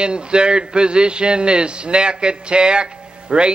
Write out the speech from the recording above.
In third position is Snack Attack. Right.